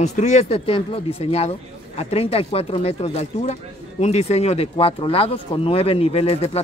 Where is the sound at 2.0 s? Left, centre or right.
Left.